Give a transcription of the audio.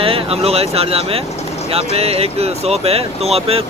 हम लोग आए शारजाह में, यहाँ पे एक शॉप है तो वहाँ पे।